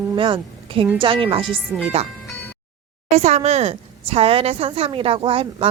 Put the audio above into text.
굉장히 맛있습니다. 해삼은 자연의 산삼이라고 할